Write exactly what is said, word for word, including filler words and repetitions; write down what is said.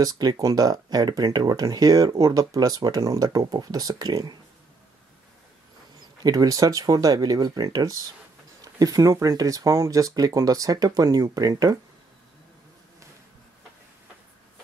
Just click on the add printer button here or the plus button on the top of the screen. It will search for the available printers. If no printer is found, just click on the set up a new printer.